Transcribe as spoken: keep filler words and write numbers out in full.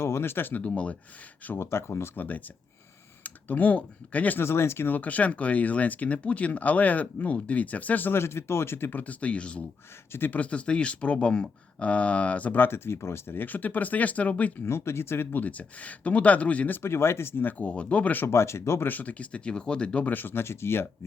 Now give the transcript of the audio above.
Вони ж теж не думали, що от так воно складеться. Тому, звісно, Зеленський не Лукашенко і Зеленський не Путін, але, ну, дивіться, все ж залежить від того, чи ти протистоїш злу, чи ти протистоїш спробам а, забрати твій простір. Якщо ти перестаєш це робити, ну, тоді це відбудеться. Тому, да, друзі, не сподівайтесь ні на кого. Добре, що бачать, добре, що такі статті виходять, добре, що, значить, є.